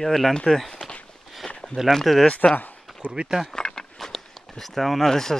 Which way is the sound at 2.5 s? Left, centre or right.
Left.